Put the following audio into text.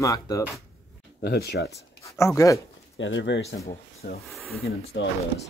Mocked up the hood struts. Oh, good. Yeah, they're very simple, so we can install those.